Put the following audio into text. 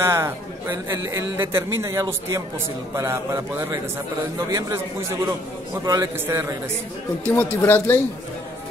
Él determina ya los tiempos para poder regresar, pero en noviembre es muy seguro, muy probable que esté de regreso. ¿Con Timothy Bradley?